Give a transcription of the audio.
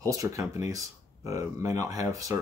Holster companies may not have